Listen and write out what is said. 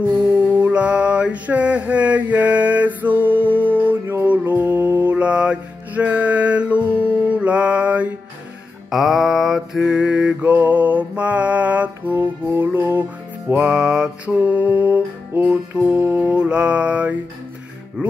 Lulajże Jezuniu, lulajże, lulaj, a ty go, matulu, w płaczu utulaj.